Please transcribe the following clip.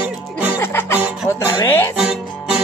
¿Otra vez?